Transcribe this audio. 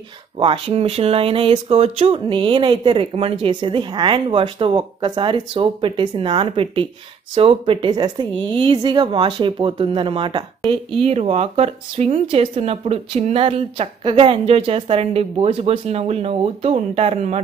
Washing మిషన్లో అయినా వేసుకోవచ్చు. నేనైతే రికమెండ్ చేసేది హ్యాండ్ వాష్తో ఒక్కసారి సోప్ పెట్టేసి నానపెట్టి సోప్ పెట్టేసేస్తే ఈజీగా వాష్ అయిపోతుందన్నమాట. ఈ వాకర్ స్వింగ్ చేస్తున్నప్పుడు చిన్నారులు చక్కగా ఎంజాయ్ చేస్తారండి. బోసి బోసి నవ్వులు నవ్వుతూ ఉంటారనమాట.